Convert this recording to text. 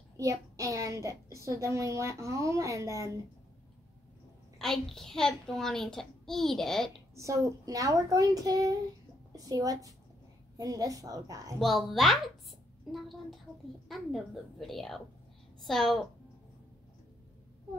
Yep, and so then we went home, and then I kept wanting to eat it. So now we're going to see what's in this little guy. Well, that's not until the end of the video. So.